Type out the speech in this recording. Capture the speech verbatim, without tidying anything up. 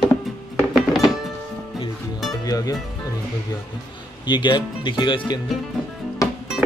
ये देखिए यहाँ पर भी आ गया और यहाँ पर भी आ गया। ये गैप दिखेगा इसके अंदर।